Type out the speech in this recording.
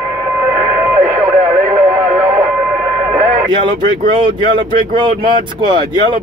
Hey, Showdown, they know my number. Yellow Brick Road, Yellow Brick Road, Mod Squad. Yellow.